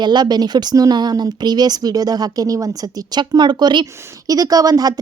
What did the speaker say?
ಎಲ್ಲ ಬೆನಿಫಿಟ್ಸ್ನು ನಾನು ನನ್ನ ಪ್ರೀವಿಯಸ್ ವೀಡಿಯೋದಾಗ ಹಾಕೇನಿ, ಒಂದು ಸತಿ ಚೆಕ್ ಮಾಡ್ಕೋರಿ. ಇದಕ್ಕೆ ಒಂದು 10.